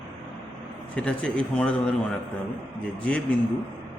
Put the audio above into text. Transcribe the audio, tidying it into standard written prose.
সেটা হচ্ছে এই ফর্মুলা তোমাদের মনে রাখতে হবে যে যে বিন্দু।